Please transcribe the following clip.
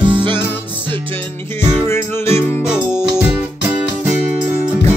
I'm sitting here in limbo.